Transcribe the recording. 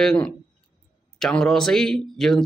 ងចង់រកស៊ីយើង។